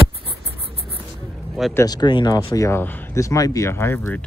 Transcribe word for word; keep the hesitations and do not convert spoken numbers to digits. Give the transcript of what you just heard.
Wipe that screen off for y'all. This might be a hybrid.